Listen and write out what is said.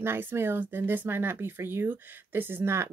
Night smells, then this might not be for you. This is not